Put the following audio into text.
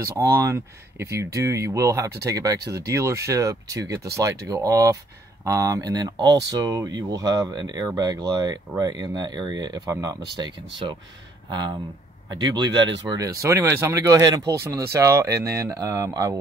On. If you do, you will have to take it back to the dealership to get this light to go off. And then also you will have an airbag light right in that area, if I'm not mistaken. So I do believe that is where it is. So anyways, I'm going to go ahead and pull some of this out, and then I will